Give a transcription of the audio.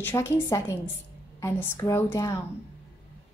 Tracking settings and scroll down.